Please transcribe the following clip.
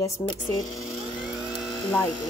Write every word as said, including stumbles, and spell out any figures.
Just mix it lightly.